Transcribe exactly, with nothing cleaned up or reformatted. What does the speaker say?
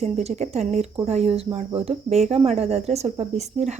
ಬೀಜಕ್ಕೆ ತಣ್ಣೀರು ಕೂಡ ಯೂಸ್ ಮಾಡ್ಬೋದು. ಬೇಗ ಮಾಡೋದಾದರೆ ಸ್ವಲ್ಪ ಬಿಸಿನೀರು.